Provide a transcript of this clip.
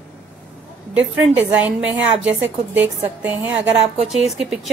Different design में है, आप जैसे खुद देख सकते हैं। अगर आपको चाहिए इसकी पिक्चर।